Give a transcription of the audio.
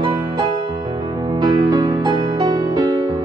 (no speech)